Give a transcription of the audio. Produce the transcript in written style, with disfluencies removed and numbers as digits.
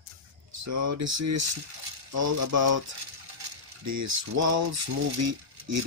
So this is all about this Walls Movie.